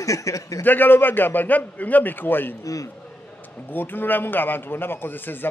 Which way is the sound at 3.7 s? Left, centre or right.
Left.